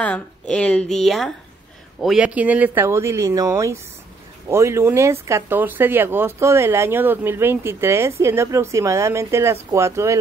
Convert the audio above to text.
El día, hoy aquí en el estado de Illinois, hoy lunes 14 de agosto del año 2023, siendo aproximadamente las 4 de